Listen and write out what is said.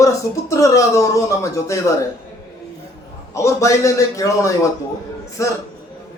ಅವರ ಸುಪುತ್ರರಾದವರು ನಮ್ಮ ಜೊತೆ ಇದ್ದಾರೆ. ಅವ್ರ ಬಾಯಿಲಲ್ಲೇ ಕೇಳೋಣ ಇವತ್ತು. ಸರ್.